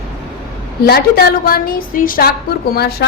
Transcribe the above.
લાઠી તાલુકાની શ્રી શાખપુર કુમાર.